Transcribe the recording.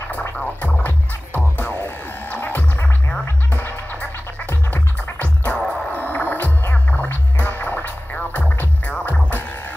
(no speech)